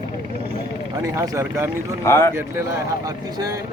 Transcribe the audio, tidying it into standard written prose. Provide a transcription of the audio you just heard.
आणि हा सरकारने जो निर्णय घेतलेला आहे हा अतिशय.